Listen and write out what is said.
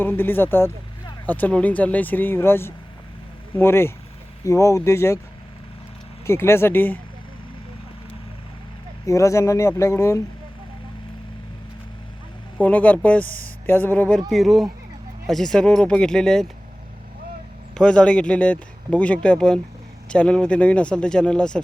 करून दिली जातात. आजचं लोडिंग चाललं आहे श्री युवराज मोरे, युवा उद्योजक, केकल्यासाठी. युवराजांनी आपल्याकडून कोनोकार्पस, त्याचबरोबर पेरू अशी सर्व रोपं घेतलेली आहेत, फळझाडे घेतलेले आहेत. बघू शकतो आपण. चॅनलवरती नवीन असाल तर चॅनलला.